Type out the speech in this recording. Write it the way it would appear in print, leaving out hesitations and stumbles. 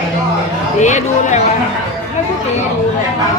เตะดูเลยวะ มันคือเตะดูเลย